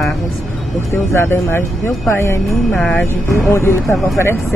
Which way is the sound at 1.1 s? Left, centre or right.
Left.